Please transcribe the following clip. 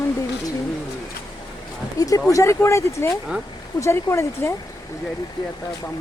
देवीची. इथले पुजारी कोण आहे तिथले? हा? पुजारी कोण आहे तिथले? पुजारी ते आता.